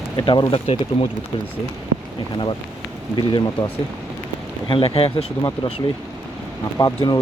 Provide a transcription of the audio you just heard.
এটা আবার ওটার চাইতে একটু মজবুত করে দিছে। এখানে আবার ব্রিজের মতো আছে। এখানে লেখাই আছে শুধুমাত্র আসলে 5 জনের।